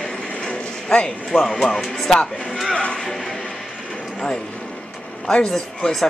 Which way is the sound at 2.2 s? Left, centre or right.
Left.